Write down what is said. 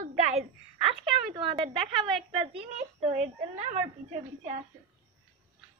Guys, আজকে আমি তোমাদের দেখাবো একটা জিনিস, তো এর জন্য আমার পিছে পিছে আসো।